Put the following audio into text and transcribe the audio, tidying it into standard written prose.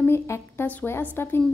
আমি একটা soya stuffing.